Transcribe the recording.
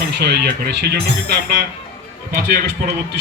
সংশয় ইয়ে করে। সেই জন্য কিন্তু আমরা 5ই আগস্ট পরবর্তী।